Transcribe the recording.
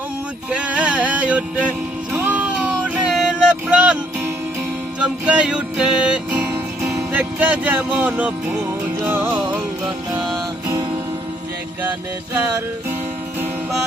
চমকে উঠে শুনিলে প্রাণ চমকে উঠে, দেখতে যেমন ভুজঙ্গনা, যেখানে তার।